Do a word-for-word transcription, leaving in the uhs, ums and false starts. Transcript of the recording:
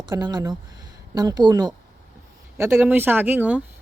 Ka ng ano, ng puno. Kaya tignan mo yung saging, oh.